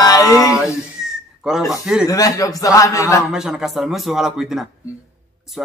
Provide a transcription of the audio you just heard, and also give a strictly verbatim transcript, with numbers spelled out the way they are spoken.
Kora bax, fiiri. Meesha ku salaamayna. Ah, meeshaan ka salaam. Musu hala ku weydiina.